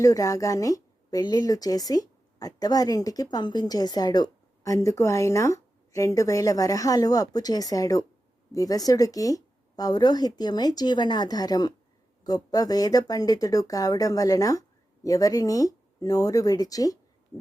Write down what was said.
రాగానే పెళ్ళిళ్ళు చేసి అత్తవారింటికి పంపించేశాడు. అందుకు ఆయన 2000 వరహాలు అప్పు చేశాడు. వివసుడికి పౌరోహిత్యమే జీవనాధారం. గొప్ప వేద పండితుడు కావడం వలన ఎవరినీ నోరు విడిచి